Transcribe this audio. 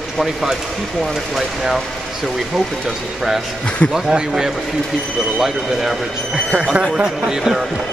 25 people on it right now, so we hope it doesn't crash. Luckily, we have a few people that are lighter than average. Unfortunately, they're